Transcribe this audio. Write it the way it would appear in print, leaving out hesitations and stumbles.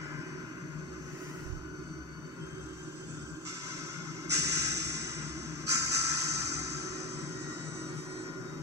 (no speech)